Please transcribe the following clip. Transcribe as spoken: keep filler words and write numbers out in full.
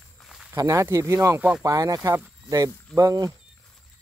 ขณะที่พี่น้องป้องปายนะครับได้เบิ้ง